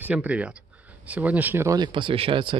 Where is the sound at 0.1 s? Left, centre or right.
Right.